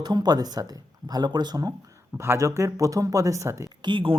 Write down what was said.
প্রথম পদের সাথে, ভালো করে শোনো, ভাজকের প্রথম পদের সাথে কি গুণ।